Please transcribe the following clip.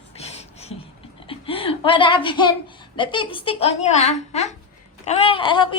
What happened? The tape stick on you, ah? Huh? Come here, I help you.